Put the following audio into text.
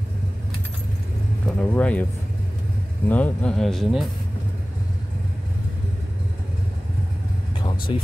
Got an array of... No, that isn't it. Can't see.